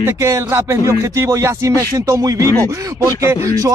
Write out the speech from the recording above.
Que el rap es mi objetivo y así me siento muy vivo, porque yo